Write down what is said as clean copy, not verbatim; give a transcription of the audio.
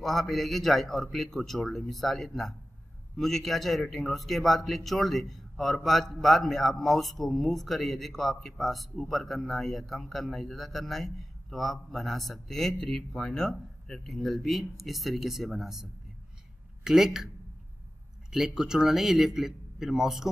वहाँ पे लेके जाए और क्लिक को छोड़ ले। मिसाल इतना मुझे क्या चाहिए, रेक्टेंगल। उसके बाद क्लिक छोड़ दे और बाद में आप माउस को मूव करें, ये देखो आपके पास ऊपर करना है या कम करना है, ज़्यादा करना है, तो आप बना सकते हैं 3 पॉइंट रेक्टेंगल भी इस तरीके से बना सकते हैं। क्लिक को छोड़ना नहीं है, लेफ्ट क्लिक, फिर माउस को।